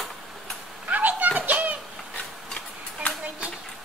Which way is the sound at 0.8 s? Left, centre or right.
Right.